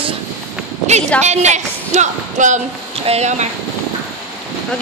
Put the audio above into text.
It's NS, not never mind.